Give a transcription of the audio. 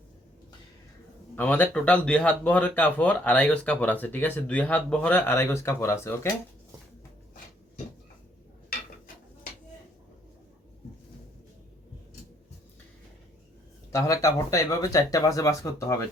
আমাদের টোটাল 2 হাত বহরের কাপড় 2.5 গজ কাপড় আছে, ঠিক আছে? 2 হাত বহরে 2.5 গজ কাপড় আছে, ওকে। তাহলে কাপড়টা এভাবে চারটা বাসে বাস করতে হবে।